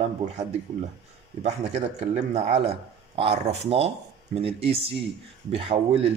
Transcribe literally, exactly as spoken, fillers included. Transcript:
Lamp والحاجات دي كلها. يبقى إحنا كده اتكلمنا على، عرفناه من ال AC بيحول.